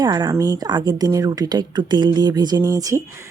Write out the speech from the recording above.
আর আমি আগের দিনের রুটিটা একটু তেল দিয়ে ভেজে নিয়েছি।